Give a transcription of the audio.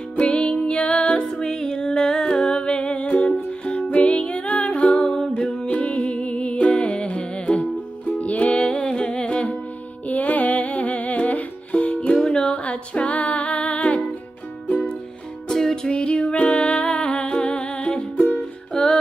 Bring your sweet loving, bring it on home to me, yeah, yeah, yeah. You know I tried to treat you right.